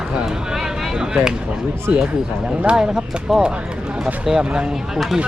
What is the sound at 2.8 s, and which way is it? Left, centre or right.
Speech, centre.